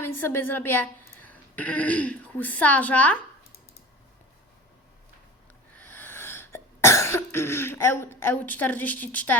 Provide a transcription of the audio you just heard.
Więc sobie zrobię husarza. EU44.